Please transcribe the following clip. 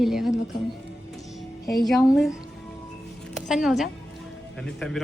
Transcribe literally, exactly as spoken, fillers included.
Geliyor, hadi bakalım. Heyecanlı. Sen ne alacaksın? Ben ilkten bir.